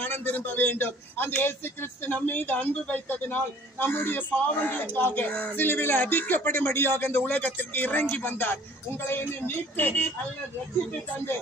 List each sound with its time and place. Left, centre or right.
0.0 s a man's voice: left